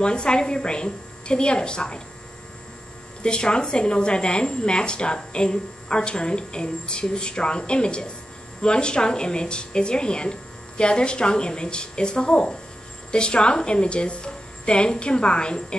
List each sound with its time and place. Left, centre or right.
0.0 s speech: centre
3.2 s a woman's voice: centre